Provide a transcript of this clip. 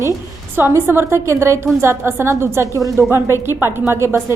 स्वामी समर्थ केंद्र येथून जात असताना दुचाकीवरील दोघांपैकी पाठीमागे बसलेल्या.